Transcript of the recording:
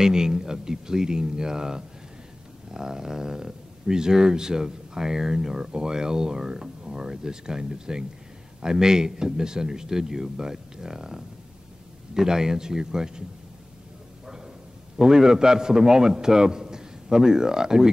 Mining of depleting reserves of iron or oil or this kind of thing. I may have misunderstood you, but did I answer your question? We'll leave it at that for the moment. Let me.